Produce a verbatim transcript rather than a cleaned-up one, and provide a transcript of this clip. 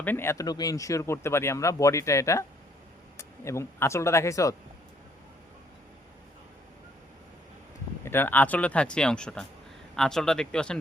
পাবেন, এতটুকু ইনশিওর করতে পারি আমরা। বডিটা এটা এবং আঁচলটা দেখাইছ, এটার আঁচলে থাকছে এই অংশটা, আঁচলটা দেখতে পাচ্ছেন।